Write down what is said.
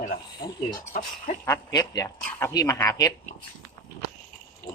ล่ะ ต้องจื่อ ผัดเผ็ด ผัดเผ็ด อย่า อภิมหาเผ็ด